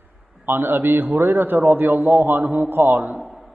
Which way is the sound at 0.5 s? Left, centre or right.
Right.